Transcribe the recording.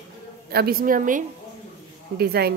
अब इसमें हमें डिज़ाइन।